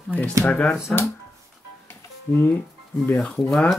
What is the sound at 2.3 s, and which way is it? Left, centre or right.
Speech, left.